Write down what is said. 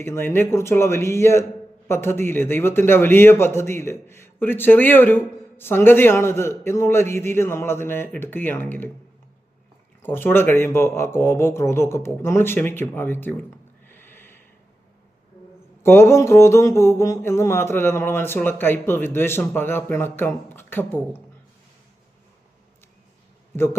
എന്നെക്കുറിച്ചുള്ള വലിയ പദ്ധതിയിൽ, ദൈവത്തിന്റെ വലിയ പദ്ധതിയിൽ ഒരു ചെറിയൊരു സംഗതിയാണിത് എന്നുള്ള രീതിയിൽ നമ്മളതിനെ എടുക്കുകയാണെങ്കിൽ കുറച്ചുകൂടെ കഴിയുമ്പോൾ ആ കോപവും ക്രോധവും ഒക്കെ പോകും. നമ്മൾ ക്ഷമിക്കും ആ വ്യക്തിയോട്. കോപവും ക്രോധവും പോകും എന്ന് മാത്രമല്ല, നമ്മുടെ മനസ്സിലുള്ള കയ്പ്, വിദ്വേഷം, പക, പിണക്കം ഒക്കെ പോകും. ഇതൊക്കെ.